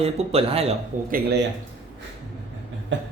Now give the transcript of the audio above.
ปุ๊บเปิดร้านให้เหรอโหเก่งเลยอ่ะ